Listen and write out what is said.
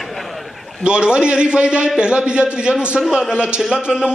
દોડવાની હરીફાઈ થાય, પહેલા બીજા ત્રીજાનું સન્માન, એટલે છેલ્લા 3 નંબર.